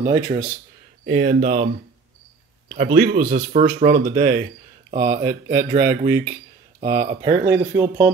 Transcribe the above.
Nitrous, and I believe it was his first run of the day at Drag Week. Apparently the fuel pump